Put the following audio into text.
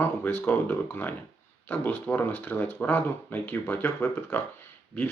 Обов'язково до виконання. Так було створено Стрілецьку раду, на якій в багатьох випадках.